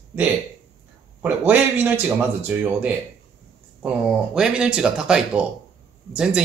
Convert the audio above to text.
で、これ親指の位置がまず重要で、この親指の位置が高いと全然